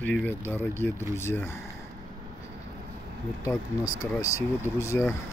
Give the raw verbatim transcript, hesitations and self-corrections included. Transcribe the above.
Привет, дорогие друзья. Вот так у нас красиво, друзья.